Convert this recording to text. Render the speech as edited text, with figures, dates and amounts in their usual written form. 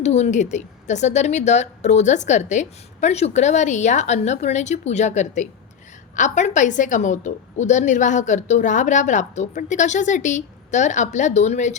धुवून घेते. तसं तर मी दररोजच करते, पण शुक्रवारी या अन्नपूर्णेची पूजा करते. आपण पैसे कमवतो, उदरनिर्वाह करतो, राब राब राबतो, पण ते कशासाठी? तर आपल्या दोन वेळच्या.